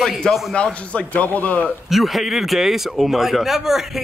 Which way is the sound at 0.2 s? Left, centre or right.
Centre.